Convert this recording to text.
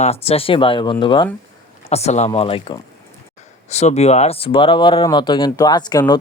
মাছ চাষি ভাই বন্ধুগণ, আসসালামু আলাইকুম। সো ভিউয়ার্স, বরাবরের মতো কিন্তু আজকে।